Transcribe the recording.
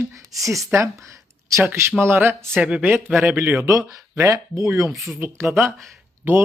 Sistem çakışmalara sebebiyet verebiliyordu ve bu uyumsuzlukla da doğru.